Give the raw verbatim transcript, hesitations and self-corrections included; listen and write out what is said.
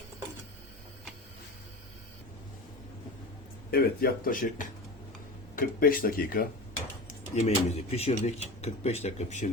Evet, yaklaşık kırk beş dakika yemeğimizi pişirdik. kırk beş dakika pişirdik.